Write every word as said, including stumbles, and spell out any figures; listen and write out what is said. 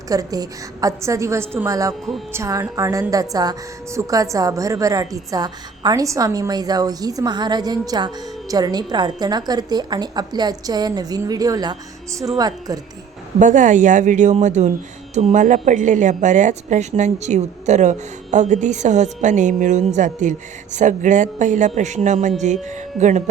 करते. आजचा दिवस तुम्हाला खूप छान, आनंदाचा, सुखाचा, भरभराटीचा आणि स्वामीमय जावो हीच महाराजांच्या चरणी प्रार्थना करते आणि आपल्या आजच्या या नवीन व्हिडिओला सुरुवात करते. बघा, या व्हिडिओमधून तुम्हाला पडलेल्या बऱ्याच प्रश्नांची उत्तरं अगदी सहजपणे मिळून जातील. सगळ्यात पहिला प्रश्न म्हणजे गणपती.